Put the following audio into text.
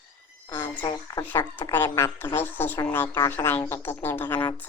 চুল খুব শক্ত করে বাঁধতে হয়। সেই সুন্দর একটা অসাধারণ একটা টেকনিক দেখানো হচ্ছে।